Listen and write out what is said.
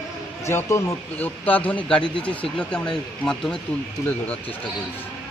যত অত্যাধুনিক গাড়ি দিয়েছে সেগুলোকে আমরা এর মাধ্যমে তুলে ধরার চেষ্টা করেছি।